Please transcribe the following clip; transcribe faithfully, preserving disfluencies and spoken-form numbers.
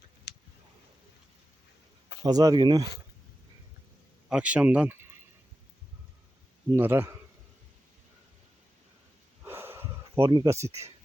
Pazar günü akşamdan bunlara formik asit.